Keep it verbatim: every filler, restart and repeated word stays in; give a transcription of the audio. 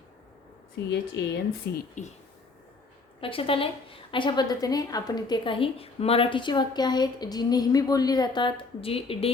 C H A N C E. लक्षात आलं आहे? अशा पद्धतीने आपण इथे काही मराठीची वाक्य आहेत जी नेहमी बोलली जातात, जी.